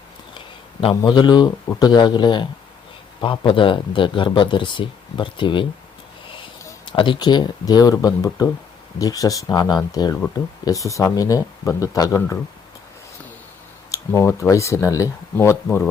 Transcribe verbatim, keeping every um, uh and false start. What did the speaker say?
ನಾವು ಮೊದಲು ಹುಟ್ಟಿದಾಗಲೇ ಪಾಪದ ಗರ್ಭ ಧರಿಸಿ ಬರ್ತೀವಿ. ಅದಕ್ಕೆ ದೇವರು ಬಂದ್ಬಿಟ್ಟು ದೀಕ್ಷಾ ಸ್ನಾನ ಅಂತ ಹೇಳ್ಬಿಟ್ಟು ಯೇಸು ಸ್ವಾಮಿನೇ ಬಂದು ತಗೊಂಡ್ರು ಮೂವತ್ತು ವಯಸ್ಸಿನಲ್ಲಿ, ಮೂವತ್ತ್ಮೂರು.